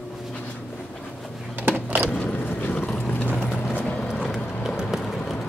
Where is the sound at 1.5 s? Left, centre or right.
Right.